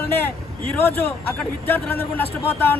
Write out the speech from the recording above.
ఈరోజు అక్కడ విద్యార్థులందరూ కూడా నష్టపోతా.